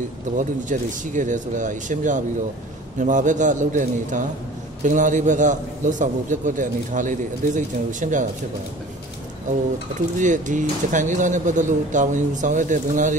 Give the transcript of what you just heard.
သဘောတူညီချက်တွေရှိခဲ့တယ်ဆိုတဲ့ဟာရှင်းပြပြီးတော့ မြန်မာဘက်ကလုပ်တဲ့အနေအထား ဘင်္ဂလားဒေ့ရှ်ဘက်ကလုပ်ဆောင်ဖို့ပျက်ကွက်တဲ့အနေအထားလေးတွေ အသေးစိတ်ကျွန်တော်တို့ရှင်းပြတာဖြစ်ပါတယ်။ အထူးသဖြင့် ဒီရခိုင်ကိစ္စနဲ့ပတ်သက်လို့ တာဝန်ယူဆောင်ရွက်တဲ့ဘင်္ဂလားဒေ့